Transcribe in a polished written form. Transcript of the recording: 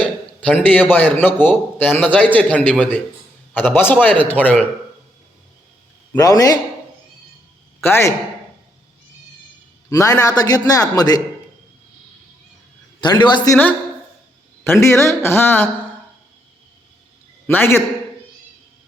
थंडी आहे बाहेर, नको. त्यांना जायचंय थंडीमध्ये. आता बसा बाहेर थोडा वेळ. ब्रावणे काय? नाही नाही, आता घेत नाही आतमध्ये. थंडी वाजती ना? थंडी आहे ना? हां, नाही घेत.